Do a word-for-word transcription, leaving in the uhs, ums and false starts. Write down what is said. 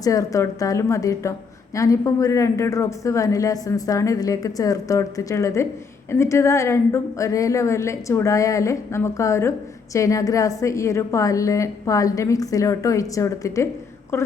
ചേർത്ത് കൊടുത്താലും മതി കേട്ടോ. ഞാനിപ്പം ഒരു രണ്ട് ഡ്രോപ്സ് വനില എസൻസാണ് ഇതിലേക്ക് ചേർത്ത് കൊടുത്തിട്ടുള്ളത്. എന്നിട്ടിതാ രണ്ടും ഒരേ ലെവലിൽ ചൂടായാൽ നമുക്ക് ആ ഒരു ചൈന ഗ്രാസ് ഈ ഒരു പാലിൽ പാലിന്റെ മിക്സിലോട്ട് ഒഴിച്ച് കൊടുത്തിട്ട്. കുറച്ച്.